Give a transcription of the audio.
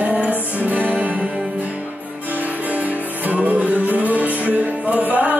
Last night for the road trip of our.